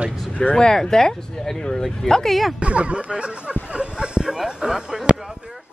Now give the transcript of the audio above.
Like secure it? Where? There? Just anywhere, like here. Okay, yeah. The blue faces? You what? Am I putting you out there?